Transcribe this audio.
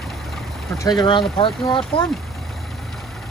I'll take it around the parking lot for him.